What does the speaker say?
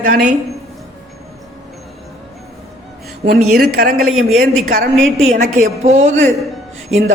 தானே? உன் இரு கரங்களையும் ஏந்தி கரம் நீட்டி எனக்கு எப்போது இந்த